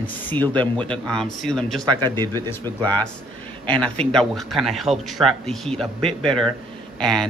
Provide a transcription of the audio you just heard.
Seal them with the seal them just like I did with this with glass, and I think that will kind of help trap the heat a bit better and